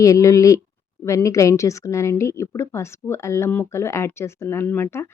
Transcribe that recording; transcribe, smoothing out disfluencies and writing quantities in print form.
ఎల్లుల్లి ఇవన్నీ గ్రైండ్ చేసుకున్నానండి. ఇప్పుడు పసుపు, అల్లం ముక్కలు యాడ్ చేస్తున్నాను అనమాట.